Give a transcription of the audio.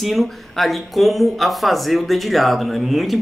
Ali como a fazer o dedilhado, né? Muito